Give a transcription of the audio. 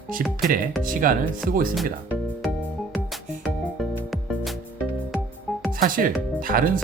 집필에 시간을 쓰고 있습니다. 사실 다른